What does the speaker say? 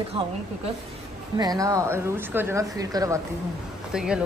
दिखाऊंगी because मैं ना रूज को जो ना फीड करवाती हूँ। तो ये लो।